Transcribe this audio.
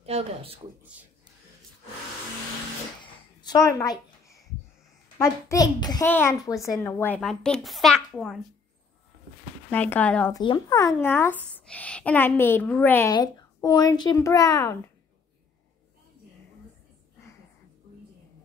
Go-Go squeeze. Sorry, my big hand was in the way, my big fat one. And I got all the Among Us, and I made red, orange, and brown.